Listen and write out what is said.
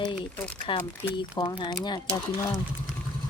ตกข้ามปีของหายากจ้าพี่น้อง